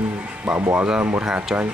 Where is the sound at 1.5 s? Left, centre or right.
Centre.